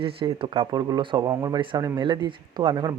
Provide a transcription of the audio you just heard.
তো কাপড়গুলো সব অঙ্গনবাড়ির সামনে মেলে দিয়েছে। তো আমি এখন।